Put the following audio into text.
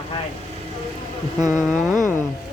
ให้ อื้อหือ